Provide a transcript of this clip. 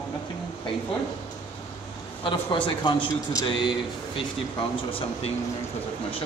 Nothing painful. But of course I can't shoot today 50 pounds or something because of my shoulder.